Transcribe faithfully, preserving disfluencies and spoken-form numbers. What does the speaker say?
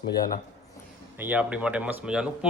મજાના. અહીંયા આપણી માટે મસ્ત મજાનું.